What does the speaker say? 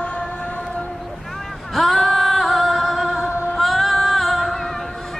Ah.